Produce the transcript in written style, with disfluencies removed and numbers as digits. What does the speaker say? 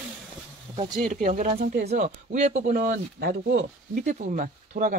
똑같이 이렇게 연결한 상태에서 위에 부분은 놔두고 밑에 부분만 돌아가.